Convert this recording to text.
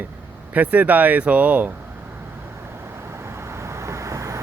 벳새다에서.